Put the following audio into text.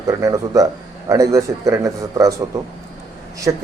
करण्यानं सुद्धा अनेकदा शेतकऱ्यांना त्याचा त्रास होतो. शक्य.